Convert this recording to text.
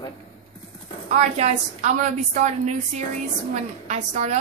Alright guys, I'm gonna be starting a new series when I start up.